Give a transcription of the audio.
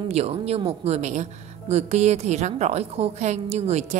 Dưỡng như một người mẹ, người kia thì rắn rỏi khô khan như người cha.